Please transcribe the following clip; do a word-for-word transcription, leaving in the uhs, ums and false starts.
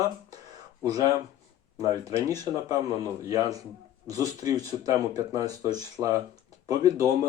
Уже навіть раніше, напевно, ну, я зустрів цю тему п'ятнадцятого числа, повідомили.